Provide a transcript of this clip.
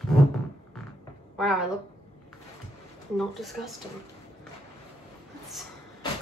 Wow, I look not disgusting. That's...